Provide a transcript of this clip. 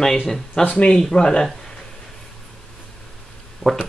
Amazing. That's me right there. What the